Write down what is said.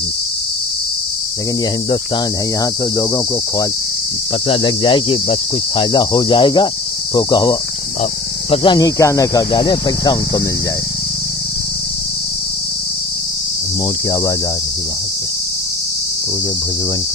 लेकिन यह हिंदुस्तान है, यहाँ तो लोगों को ख्वाल पता लग जाए कि बस कुछ फ़ायदा हो जाएगा तो कहो पता नहीं क्या न कर डाले, पैसा उनको मिल जाए। मोर की आवाज़ आ रही वहाँ से, पूरे भुजवन।